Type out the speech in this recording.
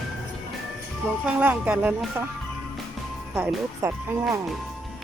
ลงข้างล่างกันแล้วนะคะ ถ่ายรูปสัตว์ข้างล่าง